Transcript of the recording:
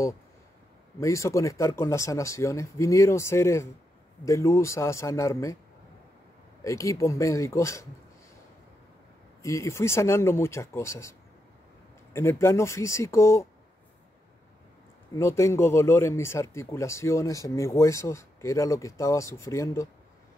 Me hizo conectar con las sanaciones. Vinieron seres de luz a sanarme, equipos médicos, y fui sanando muchas cosas. En el plano físico no tengo dolor en mis articulaciones, en mis huesos, que era lo que estaba sufriendo.